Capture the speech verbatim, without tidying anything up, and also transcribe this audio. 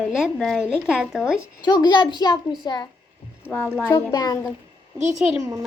Böyle böyle keltoş. Çok güzel bir şey yapmışlar. Vallahi. Çok beğendim. Geçelim bunu.